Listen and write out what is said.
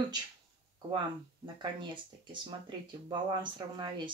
Ключ к вам, наконец-таки. Смотрите, баланс равновесия.